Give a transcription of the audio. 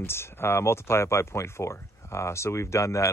Multiply it by 0.4. So we've done that.